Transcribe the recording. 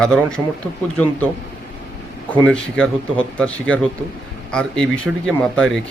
সাধারণ সমর্থক পর্যন্ত খুনের শিকার হতো, হত্যার শিকার হতো। আর এই বিষয়টিকে মাথায় রেখে।